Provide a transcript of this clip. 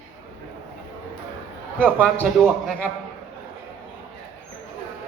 เพื่อความสะดวกนะครับ